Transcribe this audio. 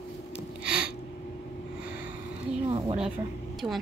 You know what, whatever. 2, 1.